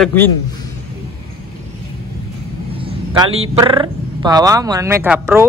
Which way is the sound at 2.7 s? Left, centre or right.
Centre.